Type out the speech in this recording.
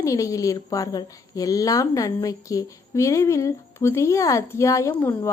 நிலையில் இருப்பார்கள். எல்லாம் நன்மைக்கே. விரைவில் புதிய அத்தியாயம் உன்.